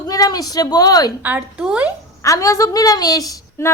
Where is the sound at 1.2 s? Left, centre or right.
Right.